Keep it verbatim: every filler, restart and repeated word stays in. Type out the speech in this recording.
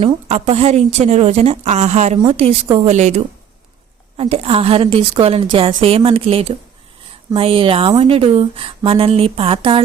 అపహరించిన రోజున ఆహారము తీసుకోవలేదు. అంటే ఆహారం తీసుకోవాలని ధ్యాసే మనకి లేదు. మరి రావణుడు మనల్ని పాతాళ.